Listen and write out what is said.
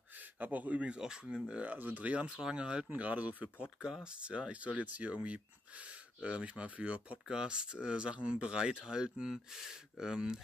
Habe auch übrigens auch schon also Drehanfragen erhalten, gerade so für Podcasts. Ja, ich soll jetzt hier irgendwie mich mal für Podcast-Sachen bereithalten.